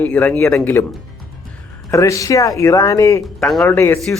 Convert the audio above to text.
ഇറങ്ങിയതെങ്കിലും Russia ഇറാനെ തങ്ങളുടെ Su.